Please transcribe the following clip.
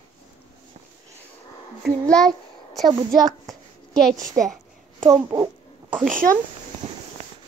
Günler çabucak geçti. Tombul kuşun.